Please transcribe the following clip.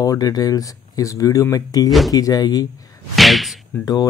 और डिटेल्स इस वीडियो में क्लियर की जाएगी, लाइक्स डोर।